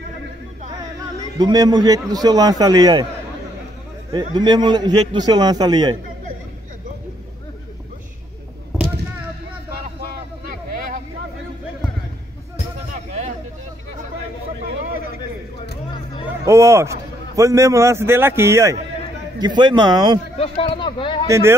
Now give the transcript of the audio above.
Do mesmo jeito do seu lance ali, aí. Do mesmo jeito do seu lance ali, aí. Ô, Washington, foi no mesmo lance dele aqui, aí. Que foi mão. Entendeu?